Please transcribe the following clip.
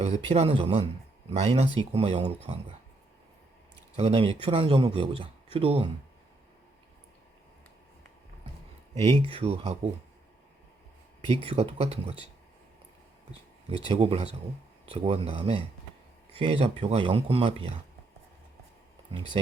그래서 P라는 점은 마이너스 2,0으로 구한 거야. 자, 그 다음에 이제 Q라는 점을 구해보자. Q도 AQ하고 BQ가 똑같은 거지. 그지? 이게 제곱을 하자고. 제곱한 다음에 Q의 좌표가 0, B야. 그래서